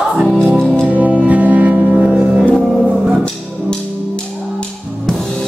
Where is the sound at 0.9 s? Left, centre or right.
Right.